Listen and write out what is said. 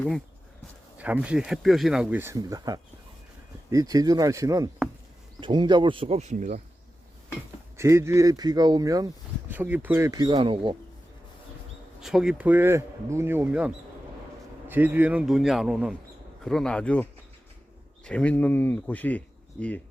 지금 잠시 햇볕이 나고 있습니다. 이 제주 날씨는 종잡을 수가 없습니다. 제주에 비가 오면 서귀포에 비가 안 오고, 서귀포에 눈이 오면 제주에는 눈이 안 오는 그런 아주 재밌는 곳이 이